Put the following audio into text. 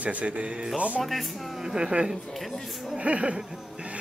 先生です。どうもです。ケンです。